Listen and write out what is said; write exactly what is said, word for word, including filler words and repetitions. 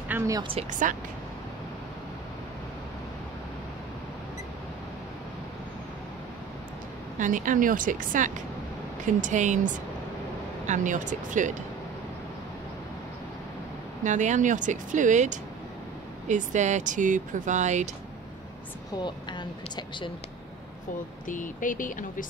Amniotic sac. And the amniotic sac contains amniotic fluid. Now the amniotic fluid is there to provide support and protection for the baby and obviously